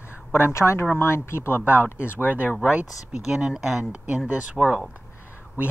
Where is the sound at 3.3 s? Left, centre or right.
Centre.